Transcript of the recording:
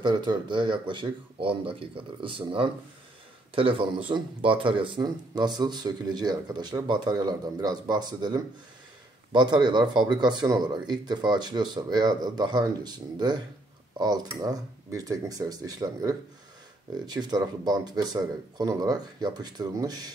Separatörde yaklaşık 10 dakikadır ısınan telefonumuzun bataryasının nasıl söküleceği arkadaşlar. Bataryalardan biraz bahsedelim. Bataryalar fabrikasyon olarak ilk defa açılıyorsa veya da daha öncesinde altına bir teknik serviste işlem görüp çift taraflı bant vesaire konularak yapıştırılmış.